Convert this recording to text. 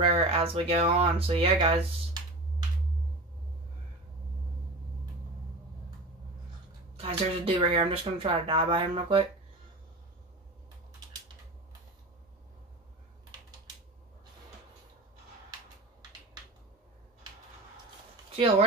Rare as we go on. So yeah, guys. Guys, there's a dude right here. I'm just going to try to die by him real quick. Chill, where